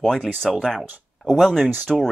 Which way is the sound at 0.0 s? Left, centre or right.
Centre.